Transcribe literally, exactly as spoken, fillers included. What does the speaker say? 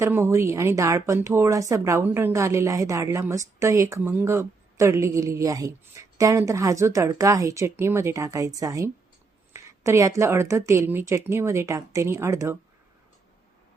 तर मोहरी आणि डाळ पण थोडासा ब्राऊन रंग आलेला आहे. डाळला मस्त हे खमंग तळली गेलेली आहे. त्यानंतर हा जो तडका आहे चटणीमध्ये टाकायचा आहे. तर यातलं अर्ध तेल मी चटणीमध्ये टाकते आणि अर्ध.